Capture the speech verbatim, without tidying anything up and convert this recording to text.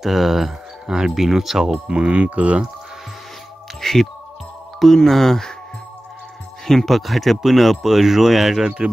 Albinuța o mâncă și până, din păcate, până pe joi așa trebuie.